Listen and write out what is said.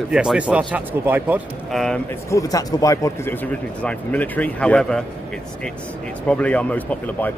Yes, this is our tactical bipod. It's called the tactical bipod because it was originally designed for the military. However, it's probably our most popular bipod.